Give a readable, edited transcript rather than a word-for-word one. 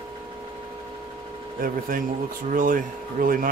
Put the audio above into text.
Everything looks really, really